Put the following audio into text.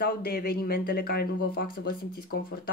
Sau de evenimentele care nu vă fac să vă simțiți confortabil.